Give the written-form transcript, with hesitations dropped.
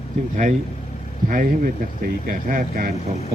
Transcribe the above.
ซึ่งใช้ให้เป็นศักดิ์ศรีแก่ข้าราชการของ